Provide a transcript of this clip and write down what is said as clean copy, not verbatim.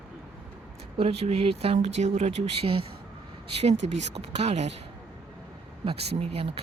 Urodził się tam, gdzie urodził się święty biskup Kaler, Maksymilian.